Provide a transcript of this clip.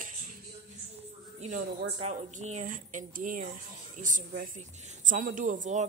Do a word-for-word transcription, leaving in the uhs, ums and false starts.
You know, to work out again and then eat some breakfast. So I'm gonna do a vlog.